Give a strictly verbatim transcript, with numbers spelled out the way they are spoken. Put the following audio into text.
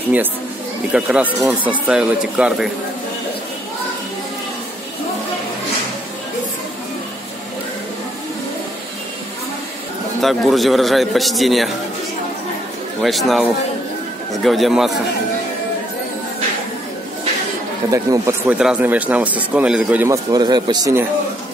Мест. И как раз он составил эти карты. Так Гуруджи выражает почтение Вайшнаву с Гаудия Матха. Когда к нему подходят разные вайшнавы с ИСККОНа или с Гаудия Матха, выражает почтение.